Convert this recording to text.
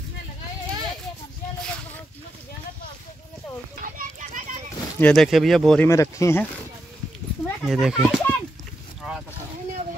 ये देखिए भैया बोरी में रखी हैं, ये देखिए।